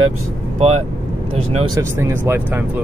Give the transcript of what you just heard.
But there's no such thing as lifetime fluid.